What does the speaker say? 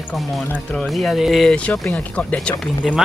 Como nuestro día de shopping aquí, de shopping, de